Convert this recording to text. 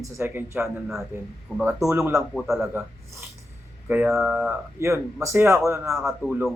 Sa second channel natin. Kumbaga, tulong lang po talaga. Kaya, yun, masaya ako na nakakatulong.